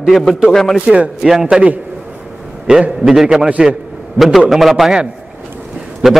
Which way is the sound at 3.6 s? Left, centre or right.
Centre.